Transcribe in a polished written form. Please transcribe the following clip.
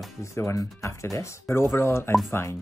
Is the one after this. But overall, I'm fine.